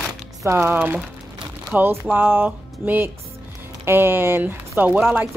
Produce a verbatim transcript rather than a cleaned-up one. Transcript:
some coleslaw mix. And so what I like to